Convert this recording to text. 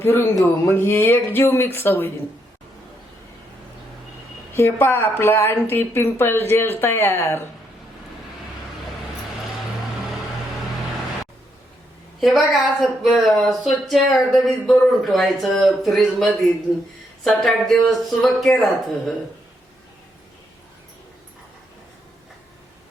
फिरून घेऊ, मग ही एक जीव मिक्स होईल. हे पहा, आपलं anti pimple gel तयार. हे बघा, असं स्वच्छ डबीत भरून ठेवायचं फ्रीज मध्ये, 7-8 दिवस सुबक्के राहत.